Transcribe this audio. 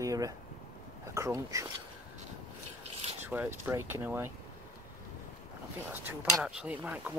Hear a crunch, just where it's breaking away. I don't think that's too bad actually, it might come